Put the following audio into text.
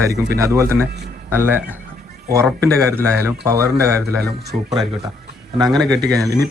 ആയിരിക്കും. പിന്നെ അതുപോലെ തന്നെ നല്ല ഉറപ്പിന്റെ കാര്യത്തിലായാലും പവറിന്റെ കാര്യത്തിലായാലും സൂപ്പറായിരിക്കും കേട്ടോ. കാരണം അങ്ങനെ കെട്ടിക്കഴിഞ്ഞാൽ ഇനി.